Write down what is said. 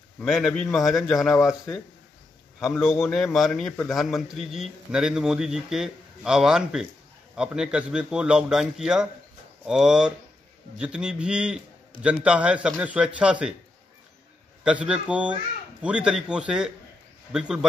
मैं नवीन महाजन जहानाबाद से। हम लोगों ने माननीय प्रधानमंत्री जी नरेंद्र मोदी जी के आह्वान पे अपने कस्बे को लॉकडाउन किया और जितनी भी जनता है सबने स्वेच्छा से कस्बे को पूरी तरीकों से बिल्कुल।